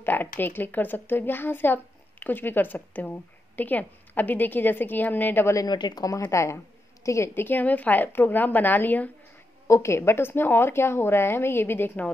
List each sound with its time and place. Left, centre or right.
0.0 s a woman's voice: left
5.7 s a woman's voice: left
7.3 s a woman's voice: left
9.7 s a woman's voice: left